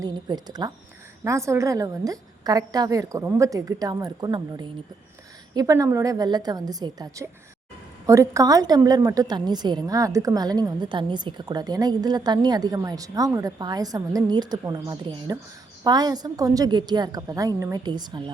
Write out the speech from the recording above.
இனிப்பு எடுத்துக்கலாம். நான் சொல்கிற அளவு வந்து கரெக்டாகவே இருக்கும், ரொம்ப தெகிட்டாமல் இருக்கும் நம்மளோட இனிப்பு. இப்போ நம்மளோட வெல்லத்தை வந்து சேர்த்தாச்சு. ஒரு 1/4 டம்ளர் மட்டும் தண்ணி சேருங்க. அதுக்கு மேலே நீங்கள் வந்து தண்ணி சேர்க்கக்கூடாது. ஏன்னா இதில் தண்ணி அதிகமாகிடுச்சுன்னா அவங்களோட பாயசம் வந்து நீர்த்து போன மாதிரி ஆகிடும். பாயாசம் கொஞ்சம் கெட்டியாக இருக்கப்போ தான் இன்னுமே டேஸ்ட் நல்லா.